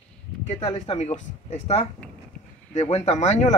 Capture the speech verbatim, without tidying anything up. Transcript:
¿Qué tal está, amigos? Está de buen tamaño. La